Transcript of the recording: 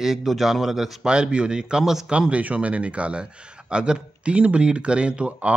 एक दो जानवर अगर एक्सपायर भी हो जाए, कम अज़ कम रेशो मैंने निकाला है। अगर 3 ब्रीड करें तो।